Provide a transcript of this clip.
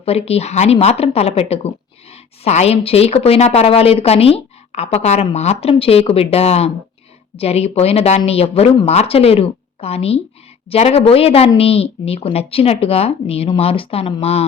ఎవ్వరికీ హాని మాత్రం తలపెట్టకు. సాయం చేయకపోయినా పర్వాలేదు, కానీ అపకారం మాత్రం చేయకు బిడ్డా. జరిగిపోయిన దాన్ని ఎవ్వరూ మార్చలేరు, కానీ జరగబోయేదాన్ని నీకు నచ్చినట్టుగా నేను మారుస్తానమ్మా.